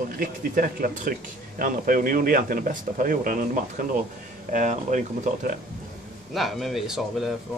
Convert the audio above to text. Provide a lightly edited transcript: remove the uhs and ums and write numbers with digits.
Riktigt jäkla tryck i andra perioden. Ni gjorde egentligen den bästa perioden under matchen då. Vad är din kommentar till det? Nej, men vi sa väl det.